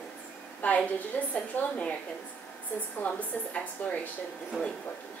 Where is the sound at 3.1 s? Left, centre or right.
Left.